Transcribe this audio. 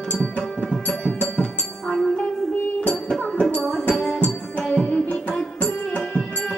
அண்ணன் விருப்பம் போல கல்வி கற்றே.